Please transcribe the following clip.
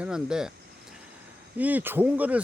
해놨는데 이 좋은 거를.